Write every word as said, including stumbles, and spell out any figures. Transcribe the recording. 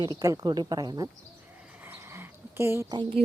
ഒരിക്കൽ കൂടി പറയണം. Okay, thank you.